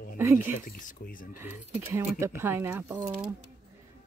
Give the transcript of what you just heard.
You just have to squeeze into it. Again with the pineapple.